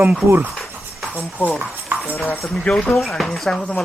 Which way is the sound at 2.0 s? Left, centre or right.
Left.